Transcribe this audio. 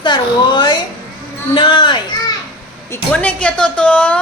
હોય નહીં. એ કોને કહેતો તો?